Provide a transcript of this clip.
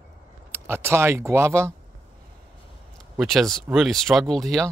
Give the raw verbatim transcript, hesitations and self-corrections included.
A Thai guava, which has really struggled here.